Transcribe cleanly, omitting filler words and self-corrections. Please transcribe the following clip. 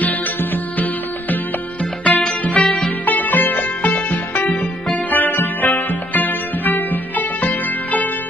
(no speech)